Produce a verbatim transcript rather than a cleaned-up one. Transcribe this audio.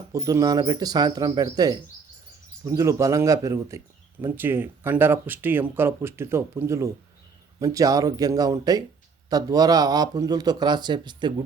పొద్దున్న నానబెట్టి సాయంత్రం పెడితే పుంజులు బలంగా పెరుగుతాయి. మంచి కండర పుష్టి, ఎముకల పుష్టితో పుంజులు మంచి ఆరోగ్యంగా ఉంటాయి. తద్వారా ఆ పుంజులతో క్రాస్ చేపిస్తే.